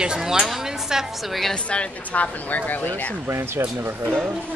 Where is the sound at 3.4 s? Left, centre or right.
Right.